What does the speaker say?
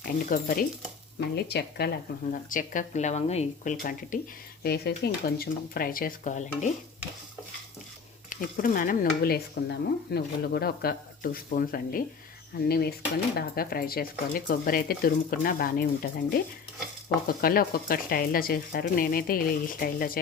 ఎండు కొబ్బరి, మళ్ళీ చెక్క లవంగం ఈక్వల్ క్వాంటిటీ వేసేసి ఇంకొంచెం ఫ్రై చేసుకోవాలండి. ఇప్పుడు మనం నువ్వులు వేసుకుందాము. నువ్వులు కూడా ఒక 2 స్పూన్స్ అండి. అన్నీ వేసుకొని బాగా ఫ్రై చేసుకోవాలి. కొబ్బరి అయితే తురుముకున్నా బాగానే ఉంటుందండి. ఒక్కొక్కళ్ళు ఒక్కొక్క స్టైల్లో చేస్తారు. నేనైతే ఈ స్టైల్లో.